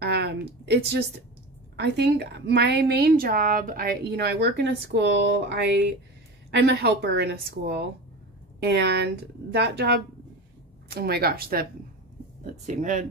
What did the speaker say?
It's just, I think my main job, I work in a school, I'm a helper in a school, and that job, oh my gosh, let's see, I'm gonna